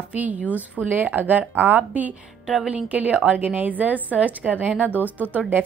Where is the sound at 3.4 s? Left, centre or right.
Right.